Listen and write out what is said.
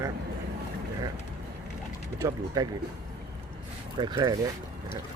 นะฮะ มันชอบอยู่ใต้ แคร่เนี้ยนะฮะ